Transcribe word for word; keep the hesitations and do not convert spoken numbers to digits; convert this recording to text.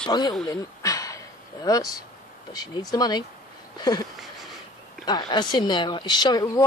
Bung it all in. It hurts, but she needs the money. Alright, that's in there. Right, you shove it right.